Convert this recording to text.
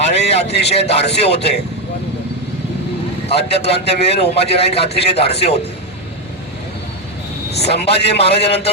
आणि अतिशय धाडसी होते. आद्य क्रांतीवीर उमाजी नाईक अतिशय धाडसी होते. संभाजी महाराजानंतर.